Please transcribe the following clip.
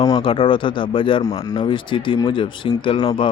ભાવમાં ઘટાડો થતાં બજારમાં નવી સ્થિતિ મુજબ સિંગતેલનો ભાવ.